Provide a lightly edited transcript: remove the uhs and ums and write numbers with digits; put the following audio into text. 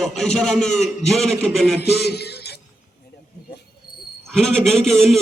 ಐಷಾರಾಮಿ ಜೀವನಕ್ಕೆ ಬೆನ್ನತ್ತಿ ಹಣದ ಗಳಿಕೆಯಲ್ಲಿ.